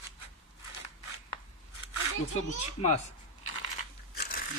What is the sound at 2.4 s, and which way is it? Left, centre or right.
Speech, centre.